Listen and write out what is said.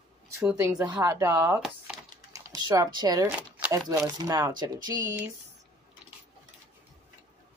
Two things of hot dogs, sharp cheddar, as well as mild cheddar cheese.